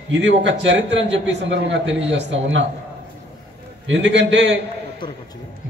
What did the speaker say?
ఇది ఒక చరిత్ర అని చెప్పి సందర్భంగా తెలియజేస్తా ఉన్నా. ఎందుకంటే